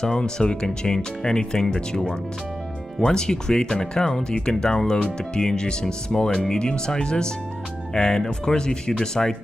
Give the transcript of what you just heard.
own, so you can change anything that you want. Once you create an account, you can download the PNGs in small and medium sizes. And of course, if you decide